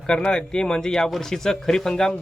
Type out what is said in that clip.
करणार आहे ते म्हणजे यावर्षीचं खरीप हंगाम.